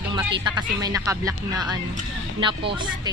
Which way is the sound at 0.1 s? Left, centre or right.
Centre.